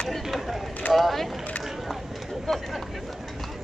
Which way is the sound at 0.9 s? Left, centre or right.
Centre.